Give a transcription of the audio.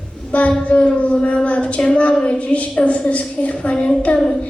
Bardzo równa babcia mamy, dziś o wszystkich pamiętamy.